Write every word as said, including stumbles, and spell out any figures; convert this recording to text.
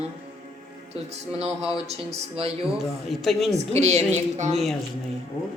Тут много очень слоев. Да. І так він З дуже кремиком. Ніжний. Ой.